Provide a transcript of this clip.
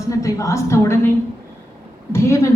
வசனத்தை வாசித்த உடனே தேவன்.